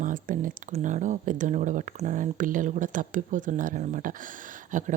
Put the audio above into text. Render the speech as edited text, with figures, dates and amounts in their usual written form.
మా హస్బెండ్ ఎత్తుకున్నాడు, పెద్దోని కూడా పట్టుకున్నాడు. అండ్ పిల్లలు కూడా తప్పిపోతున్నారు అనమాట అక్కడ.